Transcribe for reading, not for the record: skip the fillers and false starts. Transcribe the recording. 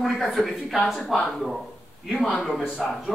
Comunicazione efficace quando io mando un messaggio.